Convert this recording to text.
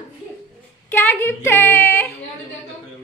क्या गिफ्ट है?